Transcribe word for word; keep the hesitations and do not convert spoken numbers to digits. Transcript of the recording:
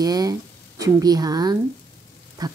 준비한.